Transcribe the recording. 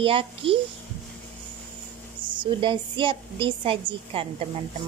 Teriyaki sudah siap disajikan, teman-teman.